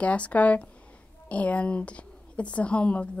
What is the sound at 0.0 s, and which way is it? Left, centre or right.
Speech, left.